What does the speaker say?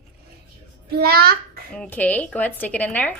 Black. Okay, go ahead, stick it in there.